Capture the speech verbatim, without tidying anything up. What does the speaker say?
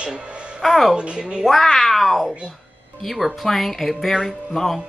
Oh, wow. You were playing a very long